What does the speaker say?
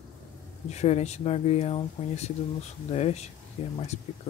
Diferente do agrião conhecido no Sudeste, que é mais picante.